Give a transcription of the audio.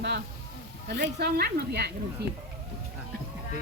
บ่ ก็เหลืออีกสองลังเนาะพี่อ้าย กระดูกสิบ